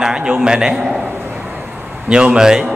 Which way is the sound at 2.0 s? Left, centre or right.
Centre.